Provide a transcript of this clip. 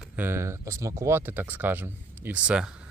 Посмакувати, так скажемо, і все.